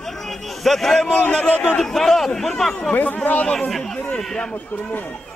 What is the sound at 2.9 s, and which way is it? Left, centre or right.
Speech, left.